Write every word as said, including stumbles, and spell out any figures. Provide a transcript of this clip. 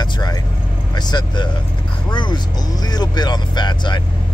That's right. I set the, the cruise a little bit on the fat side.